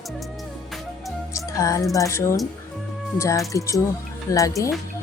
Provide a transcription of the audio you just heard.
থাল বাসন যা কিছু লাগে।